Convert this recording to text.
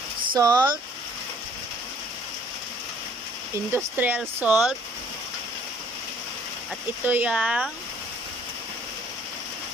Salt, industrial salt. At ito yung